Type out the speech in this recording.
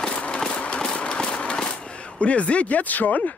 Und ihr seht jetzt schon,